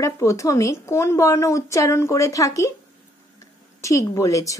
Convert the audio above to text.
আমরা প্রথমে কোন বর্ণ উচ্চারণ করে থাকি? ঠিক বলেছ,